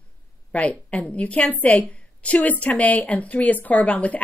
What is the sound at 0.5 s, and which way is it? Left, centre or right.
A woman's voice, left.